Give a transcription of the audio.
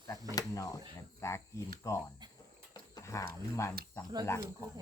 สักเล็กน้อยนะจ๊ะ กินก่อน อาหารมันสำปะหลังของ